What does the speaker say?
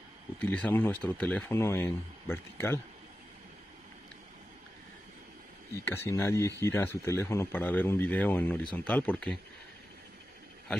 Utilizamos nuestro teléfono en vertical y casi nadie gira su teléfono para ver un video en horizontal, porque al